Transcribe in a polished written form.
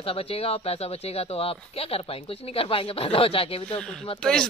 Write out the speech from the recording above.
पैसा बचेगा और पैसा बचेगा तो आप क्या कर पाएंगे? कुछ नहीं कर पाएंगे पैसा बचा के भी, तो कुछ मत करो। तो इस।